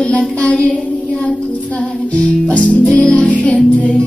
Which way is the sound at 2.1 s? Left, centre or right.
Left.